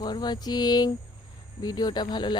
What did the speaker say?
For watching. ভিডিওটা ভালো।